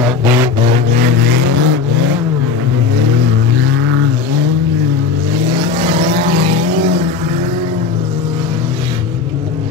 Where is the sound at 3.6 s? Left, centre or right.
Right.